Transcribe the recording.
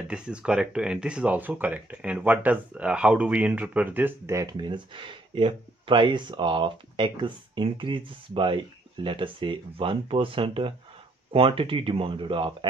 This is correct and this is also correct. And what does how do we interpret this? That means if price of X increases by, let us say, 1%, quantity demanded of